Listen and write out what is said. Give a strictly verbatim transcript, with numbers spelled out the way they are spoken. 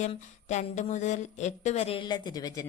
രണ്ട് മുതൽ എട്ട് വരെയുള്ള തിരുവചനം.